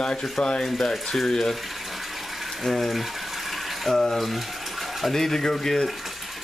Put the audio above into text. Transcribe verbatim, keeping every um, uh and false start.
Nitrifying bacteria, and um, I need to go get.